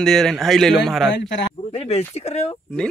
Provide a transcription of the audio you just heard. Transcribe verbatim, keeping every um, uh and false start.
दे रहे हैं, हाई ले लो महाराज। मेरी बेइज्जती कर रहे हो? नहीं।